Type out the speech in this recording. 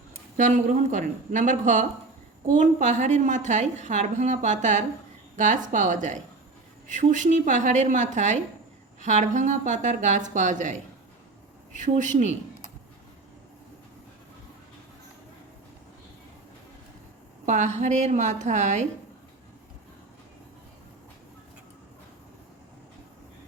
জন্মগ্রহণ করেন। নাম্বার ঘ, কোন পাহাড়ের মাথায় হাড়ভাঙা পাতার গাছ পাওয়া যায়? শুশনি পাহাড়ের মাথায় হাড়ভাঙা পাতার গাছ পাওয়া যায়। শুশনি পাহাড়ের মাথায়।